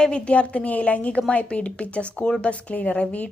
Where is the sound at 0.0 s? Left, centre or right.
Centre.